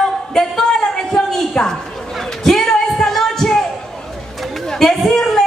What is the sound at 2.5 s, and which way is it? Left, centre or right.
Singing, centre.